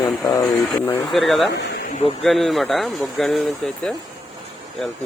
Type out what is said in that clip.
ఎంత వెయిట్ ఉన్నాయో. చూసారు కదా, బొగ్గని అనమాట. బొగ్గని నుంచి అయితే వెళ్తుంది.